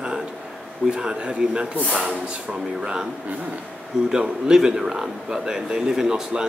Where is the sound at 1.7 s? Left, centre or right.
Right.